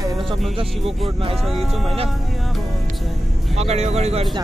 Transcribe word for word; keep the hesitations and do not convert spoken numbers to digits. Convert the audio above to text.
हेर्न सक्नुहुन्छ, सिभोक रोडमा आइसकेको छौँ होइन। अगाडि अगाडि गएर चाहिँ।